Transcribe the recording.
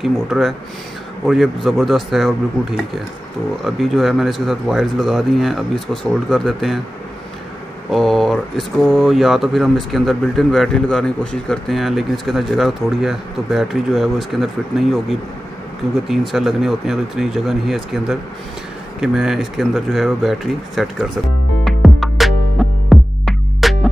की मोटर है और ये ज़बरदस्त है और बिल्कुल ठीक है। तो अभी जो है मैंने इसके साथ वायर्स लगा दी हैं, अभी इसको सोल्ड कर देते हैं और इसको या तो फिर हम इसके अंदर built in battery लगाने की कोशिश करते हैं, लेकिन इसके अंदर जगह थोड़ी है तो बैटरी जो है वो इसके अंदर फिट नहीं होगी, क्योंकि 3 सेल लगने होते हैं तो इतनी जगह नहीं है इसके अंदर कि मैं इसके अंदर जो है वो बैटरी सेट कर सकूँ।